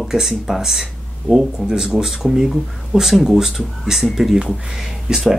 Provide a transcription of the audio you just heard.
Que assim passe, ou com desgosto comigo, ou sem gosto e sem perigo. Isto é,